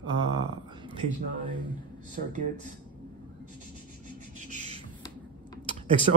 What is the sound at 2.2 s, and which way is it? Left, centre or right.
Speech, right.